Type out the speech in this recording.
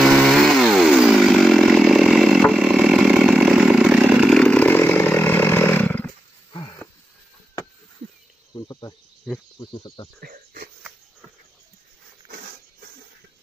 Kun sat ta. Kun sat ta.